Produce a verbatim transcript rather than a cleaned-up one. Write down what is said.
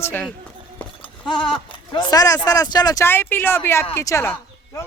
છે. સરસ સરસ, ચલો ચાય પી લો અભી આપકી, ચલો.